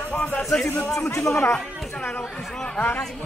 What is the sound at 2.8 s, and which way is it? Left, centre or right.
Speech, left.